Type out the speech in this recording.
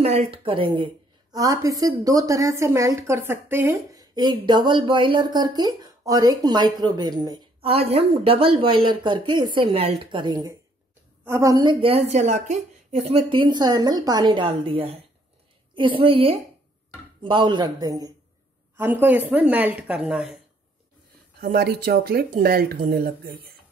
Melt करेंगे। आप इसे दो तरह से मेल्ट कर सकते हैं, एक डबल बॉयलर करके और एक माइक्रोवेव में। आज हम डबल बॉयलर करके इसे मेल्ट करेंगे। अब हमने गैस जला के इसमें 300 ml पानी डाल दिया है। इसमें ये बाउल रख देंगे। हमको इसमें मेल्ट करना है। हमारी चॉकलेट मेल्ट होने लग गई है।